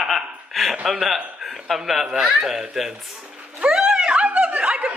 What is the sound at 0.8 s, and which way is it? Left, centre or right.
Speech, centre.